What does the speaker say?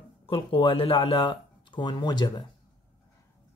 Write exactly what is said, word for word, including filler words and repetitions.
كل قوة للأعلى تكون موجبة.